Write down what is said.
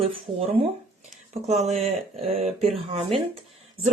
Форму, поклали пергамент.